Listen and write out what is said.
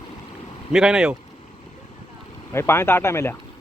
मी काय नाही येऊ भाई, पाणी ताटा मेल्या.